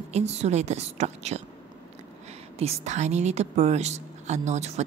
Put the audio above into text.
Insulated structure. These tiny little birds are known for